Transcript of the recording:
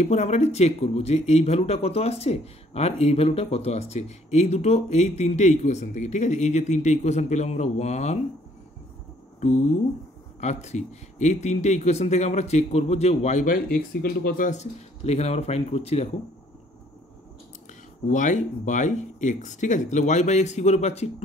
এরপর আমরা এটা চেক করবো যে এই ভ্যালুটা কত আসছে আর এই ভ্যালুটা কত আসছে, এই দুটো, এই তিনটে ইকুয়েশন থেকে, ঠিক আছে? এই যে তিনটে ইকুয়েশন পেলাম আমরা, 1, 2 আর 3, এই তিনটে ইকুয়েশন থেকে আমরা চেক করবো যে y by x equal to কত আসছে। তাহলে এখানে আমরা ফাইন্ড করছি, দেখো, Y by x, ঠিক আছে? তাহলে Y by x কী করে পাচ্ছি?